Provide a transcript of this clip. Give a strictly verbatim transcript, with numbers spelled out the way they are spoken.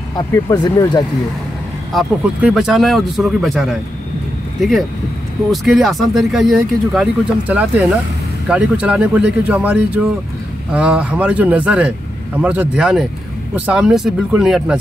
आपके ऊपर जिम्मे हो जाती है। आपको खुद को ही बचाना है और दूसरों को भी बचाना है, ठीक है। तो उसके लिए आसान तरीका ये है कि जो गाड़ी को जब हम चलाते हैं ना, गाड़ी को चलाने को लेके जो हमारी जो आ, हमारी जो नज़र है, हमारा जो ध्यान है, वो सामने से बिल्कुल नहीं हटना चाहिए।